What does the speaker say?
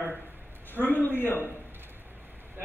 Terminally ill.